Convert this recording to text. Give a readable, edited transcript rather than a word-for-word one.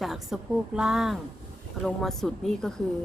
จากสะโพกล่าง ลงมาสุดนี่ก็คือ